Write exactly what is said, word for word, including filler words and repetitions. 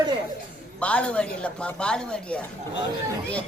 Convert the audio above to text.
பாலுவாடி இல்லப்பா, பாலுவாடியா? நீ.